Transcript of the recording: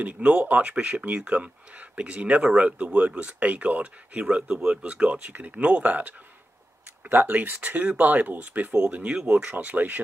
Can ignore Archbishop Newcome because he never wrote the Word was a God, he wrote the Word was God. So you can ignore that. That leaves two Bibles before the New World Translation.